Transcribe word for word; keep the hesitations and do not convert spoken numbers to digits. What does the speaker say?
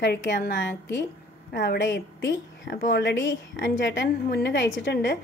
കഴിക്കാമെന്നാക്കി അവിടെ എത്തി. അപ്പോൾ ഓൾറെഡി അഞ്ചേട്ടൻ മുന്നേ കഴിച്ചിട്ടുണ്ട്.